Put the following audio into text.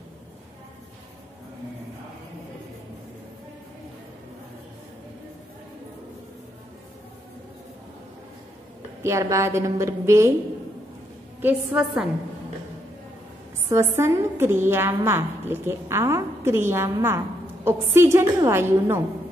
ત્યારબાદ નંબર 2 કે શ્વસન. શ્વસન ક્રિયામાં એટલે કે આ ક્રિયામાં ઓક્સિજન વાયુનો